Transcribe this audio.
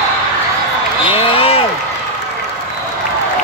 Yeah.